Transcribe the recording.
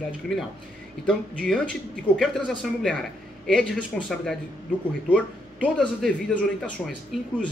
Criminal. Então, diante de qualquer transação imobiliária, é de responsabilidade do corretor todas as devidas orientações, inclusive.